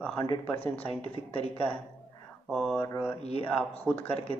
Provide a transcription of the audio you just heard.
100% scientific तरीका है और ये आप ख़ुद करके।